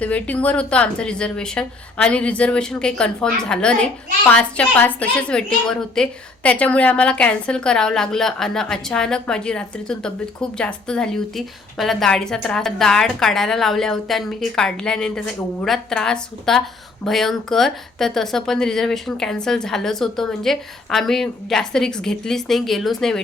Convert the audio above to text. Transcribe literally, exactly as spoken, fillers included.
तर वेटिंगवर होतं आमचं रिझर्वेशन आणि रिझर्वेशन काही कन्फर्म झालं नाही. पाचच्या पाच तसेच वेटिंगवर होते, त्याच्यामुळे आम्हाला कॅन्सल करावं लागलं. आणि अचानक माझी रात्रीतून तब्येत खूप जास्त झाली होती. मला दाढीचा त्रास, दाढ काढायला लावल्या होत्या आणि मी काही काढल्या नाही, त्याचा एवढा त्रास होता भयंकर. तर तसं पण रिझर्वेशन कॅन्सल झालंच होतं, म्हणजे आम्ही जास्त रिस्क घेतलीच नाही, गेलोच नाही.